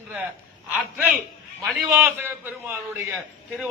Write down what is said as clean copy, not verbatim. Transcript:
ஆற்றல் மணிவாசக பெருமானுடைய.